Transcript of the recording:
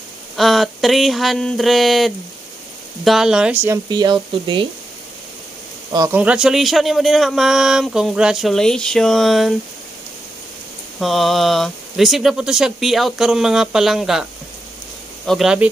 $300 yung payout today. Oh, congratulations nimo din ha, ma'am. Congratulations. Oh, receive na po to siya payout karon, mga palangga. Oh, grabe.